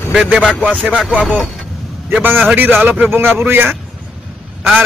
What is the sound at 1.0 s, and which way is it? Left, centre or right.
Speech, right.